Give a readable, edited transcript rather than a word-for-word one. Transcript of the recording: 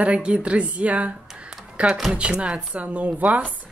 Дорогие друзья, как начинается оно у вас?